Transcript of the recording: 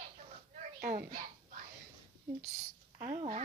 It's, ow.